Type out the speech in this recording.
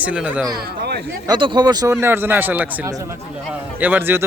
ছিল না যাওয়া, তাও তো খবর সবর নেওয়ার জন্য আশা লাগছিল। এবার যেহেতু।